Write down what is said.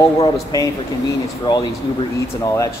Whole world is paying for convenience for all these Uber Eats and all that.